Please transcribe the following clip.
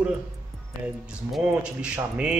Desmonte, lixamento.